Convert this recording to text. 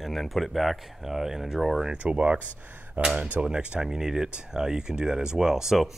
And then put it back in a drawer in your toolbox until the next time you need it. You can do that as well. So.